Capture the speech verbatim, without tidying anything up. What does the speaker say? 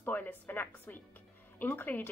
Spoilers for next week, including.